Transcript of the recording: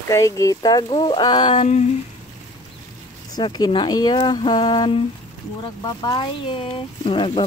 Kay gitaguan sa kinaiyahan. Murag babaye. Murag.